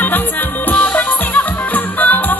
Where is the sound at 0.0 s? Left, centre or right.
Left.